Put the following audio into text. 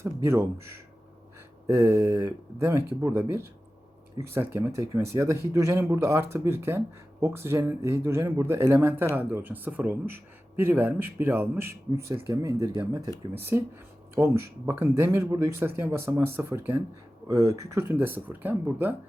1 olmuş. Demek ki burada bir yükseltgeme tepkimesi ya da hidrojenin burada artı 1 iken hidrojenin burada elementer halde olduğu için 0 olmuş. Biri vermiş, biri almış. Yükseltgenme, indirgenme tepkimesi olmuş. Bakın demir burada yükseltgenme basamağı 0 iken, kükürtün de 0 iken burada.